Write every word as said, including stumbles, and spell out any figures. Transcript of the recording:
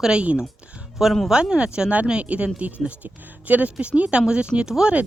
Україну. Формування національної ідентичності. Через пісні та музичні твори.